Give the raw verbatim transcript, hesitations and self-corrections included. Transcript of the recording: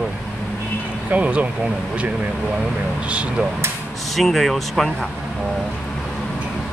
对，看会有这种功能，我以前都没有，我玩都没有，新的哦。新的游戏关卡。哦。